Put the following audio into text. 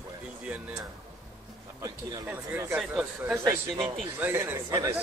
Il DNA. La panchina Ma che cazzo ne sai? Ma sei genetista. Ma che ne so?